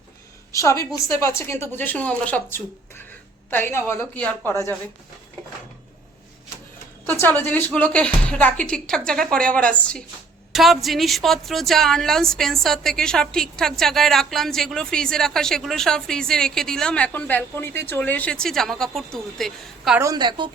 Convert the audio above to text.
সবই বুঝতে পারছে, কিন্তু বুঝে শুনে আমরা সব চুপ, তাই না বলো? কি আর করা যাবে? তো চলো জিনিসগুলোকে রাখি ঠিকঠাক জায়গায়, পরে আবার আসছি। সব জিনিসপত্র যা আনলাম স্পেন্সার থেকে সব ঠিকঠাক জায়গায় রাখলাম, যেগুলো ফ্রিজে রাখা সেগুলো সব ফ্রিজে রেখে দিলাম। এখন ব্যালকনিতে চলে এসেছি জামা কাপড় তুলতে, কারণ দেখো।